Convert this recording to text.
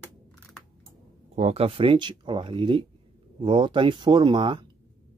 Coloca a frente, ó lá, ele volta a informar.